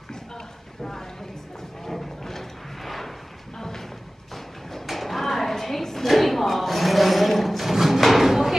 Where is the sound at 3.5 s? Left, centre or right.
Centre.